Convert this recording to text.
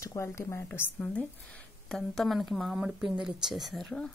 Quality matte వస్తుంది. ఇదంతా మనకి మామిడి పిందెలు ఇచ్చేసారు.